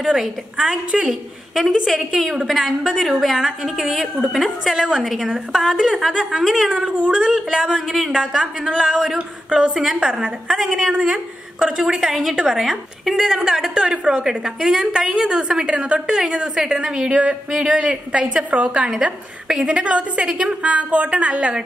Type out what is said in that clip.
ഒരു rate. Actually എനിക്ക് ശരിക്കും ഈ ഉടുപ്പിന് 50 രൂപയാണ് എനിക്ക് ഈ ഉടുപ്പിന് ചിലവ് വന്നിരിക്കുന്നത്. അപ്പോൾ അത് അങ്ങനെയാണ് നമ്മൾ കൂടുതൽ ലാഭം എങ്ങനെ ഉണ്ടാക്കാം എന്നുള്ള ആ ഒരു ക്ലോസ് ഞാൻ പറഞ്ഞത്. അതെങ്ങനെയാണെന്ന് ഞാൻ കുറച്ചുകൂടി കഴിഞ്ഞിട്ട് പറയാം. ഇനി നമുക്ക് അടുത്ത ഒരു ഫ്രോക്ക് എടുക്കാം. ഇത് ഞാൻ കഴിഞ്ഞ ദിവസം ഇട്ടിരുന്ന, തൊട്ട് കഴിഞ്ഞ ദിവസം ഇട്ടിരുന്ന വീഡിയോയിൽ തയ്ച്ച ഫ്രോക്കാണിത്. അപ്പൊ ഇതിന്റെ ക്ലോത്ത് ശരിക്കും കോട്ടൺ അല്ല കേട്ടോ.